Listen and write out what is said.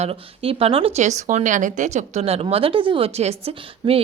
ఈ పనులు చేసుకోండి అని అయితే చెప్తున్నారు. మొదటిది వచ్చేసి మీ